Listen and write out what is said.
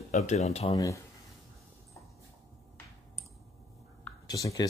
Update on Tommy. Just in case.